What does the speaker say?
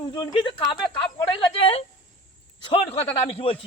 দুজনকে যে কাপে কাপ পড়ে গেছে। শোন কথাটা আমি কি বলছি।